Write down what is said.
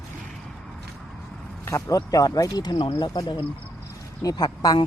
ขับรถจอดไว้ที่ถนนแล้วก็เดิน นี่ผักปัง